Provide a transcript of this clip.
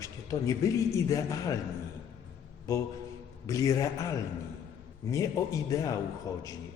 Właśnie to nie byli idealni, bo byli realni. Nie o ideał chodzi.